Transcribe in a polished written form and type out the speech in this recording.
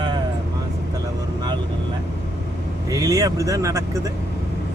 மாதத்தில் ஒரு நாளுங்களில் டெய்லியும் அப்படி தான் நடக்குது.